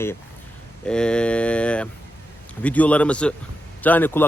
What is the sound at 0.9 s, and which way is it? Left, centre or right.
Speech, centre.